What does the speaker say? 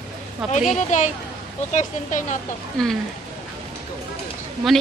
Ay, dili day. Hawker Center na to. Mo ni.